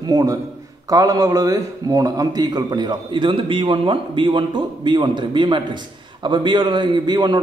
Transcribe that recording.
3. காலம் எவ்வளவு? 3. அமுத்தி ஈக்குவல் பண்ணிடுறோம். இது வந்து B11, B12, B13, B matrix. அப்போ பியோட இங்கே B1ஓட.